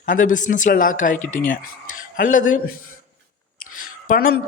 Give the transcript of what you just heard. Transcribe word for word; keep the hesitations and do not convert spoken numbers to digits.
அந்த பிஸ்னஸில் லாக் ஆகிக்கிட்டீங்க. அல்லது பணம்.